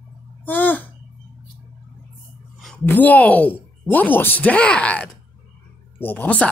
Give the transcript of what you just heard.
Huh? Whoa! What was that? Whoa, what was that?